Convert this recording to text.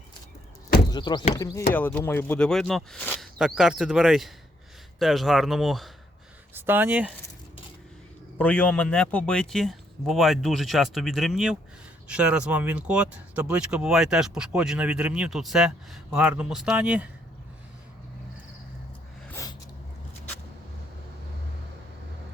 Вже трохи темніє, але думаю, буде видно. Так, карти дверей теж в гарному стані. Пройоми не побиті. Бувають дуже часто від ремнів. Ще раз вам VIN-код. Табличка буває теж пошкоджена від ремнів. Тут все в гарному стані.